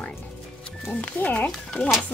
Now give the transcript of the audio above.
And here we have some